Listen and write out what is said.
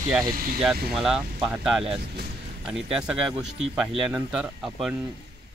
आहेत की ज्या तुम्हाला पाहता आल्या असतील आणि त्या सगळ्या गोष्टी पाहिल्यानंतर आपण.